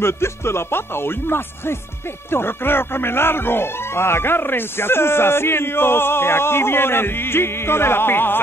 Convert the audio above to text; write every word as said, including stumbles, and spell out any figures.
Metiste la pata hoy. Más respeto. Yo creo que me largo. Agárrense a sus asientos, que aquí viene el chico de la pizza.